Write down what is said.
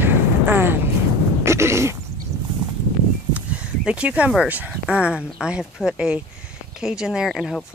The cucumbers, I have put a cage in there, and hopefully